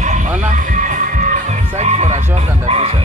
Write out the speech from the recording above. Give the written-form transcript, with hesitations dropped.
Ona, search for a short and a t-shirt.